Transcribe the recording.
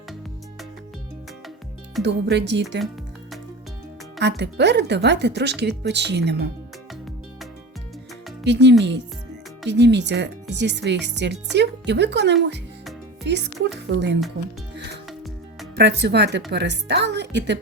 Добре, діти. А тепер давайте трошки відпочинемо. Підніміться зі своїх стільців і виконаємо фізкульт хвилинку. Працювати перестали і тепер.